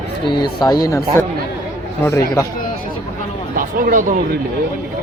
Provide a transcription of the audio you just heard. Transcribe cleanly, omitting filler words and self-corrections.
Shri Sai nursery ನೋಡ್ರಿ ಗಿಡ. ದಾಸವಾಳ ಗಿಡ ಅದಾವ ನೋಡ್ರಿ ಇಲ್ಲಿ.